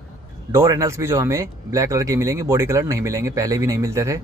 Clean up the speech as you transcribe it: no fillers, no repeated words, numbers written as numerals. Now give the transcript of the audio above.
Door handles भी जो हमें ब्लैक कलर के मिलेंगे, बॉडी कलर नहीं मिलेंगे, पहले भी नहीं मिलते थे।